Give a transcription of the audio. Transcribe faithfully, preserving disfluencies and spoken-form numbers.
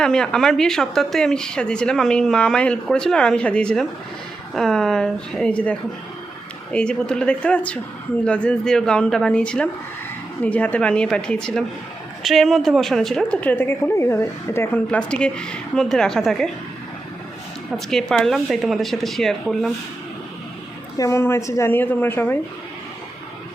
আমি আমার বিয়ের সব তত্ত্বই আমি সাজিয়েছিলাম, আমি মা আমায় হেল্প করেছিল আর আমি সাজিয়েছিলাম। আর এই যে দেখো, এই যে পুতুলটা দেখতে পাচ্ছ, লজেন্স দিয়ে গাউনটা বানিয়েছিলাম, নিজে হাতে বানিয়ে পাঠিয়েছিলাম। ট্রের মধ্যে বসানো ছিল, তো ট্রে থেকে খুলে এইভাবে এটা এখন প্লাস্টিকের মধ্যে রাখা থাকে। আজকে পারলাম, তাই তোমাদের সাথে শেয়ার করলাম। কেমন হয়েছে জানিও তোমরা সবাই।